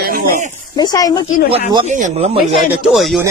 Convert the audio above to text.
ไม่ใช่ เมื่อกี้หนูถาม วัดรวมนี่อย่างมันเหลือจะจ้วยอยู่เนี่ย